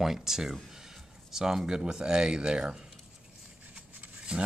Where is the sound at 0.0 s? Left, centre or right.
Centre.